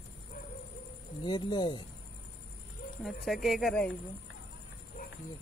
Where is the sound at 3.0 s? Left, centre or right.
Centre.